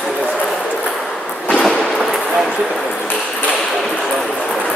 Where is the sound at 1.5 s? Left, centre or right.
Centre.